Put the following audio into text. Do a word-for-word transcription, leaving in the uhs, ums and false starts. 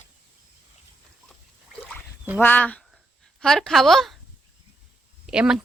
વાહ, હરખાવો એમાં.